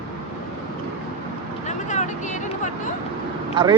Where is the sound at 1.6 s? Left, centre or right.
Left.